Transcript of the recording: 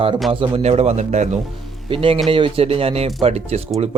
6 മാസം മുന്നേ ഇവിടെ വന്നിട്ടുണ്ടായിരുന്നു. പിന്നെ എങ്ങനെ ചോദിച്ചാൽ ഞാൻ സ്കൂളിൽ.